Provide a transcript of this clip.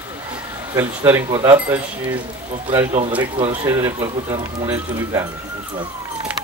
Felicitări încă o dată și, cum spunea și domnul director, ședere plăcută în Humuleștii lui Creangă. Mulțumesc!